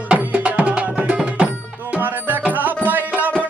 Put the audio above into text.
খুঁজিয়া দেখি তোমার দেখা পাইলাম।